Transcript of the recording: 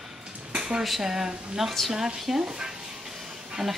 Voor zijn nachtslaapje. En dan